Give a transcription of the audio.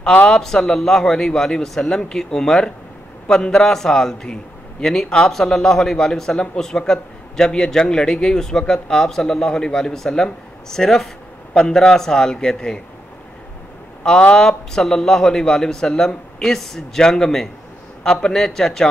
आप सल्लल्लाहु अलैहि वसल्लम की उम्र 15 साल थी, यानी आप सल्लल्लाहु अलैहि वसल्लम उस वक़्त जब ये जंग लड़ी गई उस वक़्त आप सल्लल्लाहु अलैहि वसल्लम सिर्फ 15 साल के थे। आप सल्लल्लाहु अलैहि वसल्लम इस जंग में अपने चचा।